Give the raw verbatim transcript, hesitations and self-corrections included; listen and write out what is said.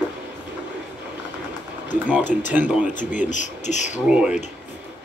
Did not intend on it to be destroyed.